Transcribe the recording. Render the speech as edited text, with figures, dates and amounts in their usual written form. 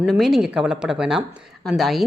ஒன்றுமே நீங்கள் கவலைப்பட வேணாம். அந்த